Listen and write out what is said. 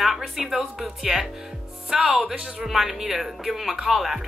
Not received those boots yet, so this just reminded me to give them a call after.